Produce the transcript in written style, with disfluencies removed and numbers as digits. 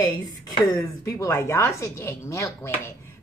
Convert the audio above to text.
Because people like, y'all should drink milk with it.